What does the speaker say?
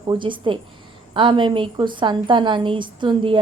పూజిస్తే ఆమె మీకు సంతానాన్ని ఇస్తుంది.